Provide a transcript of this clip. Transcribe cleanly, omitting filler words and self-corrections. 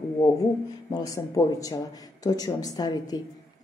U ovu, malo sam povećala, to ću vam staviti.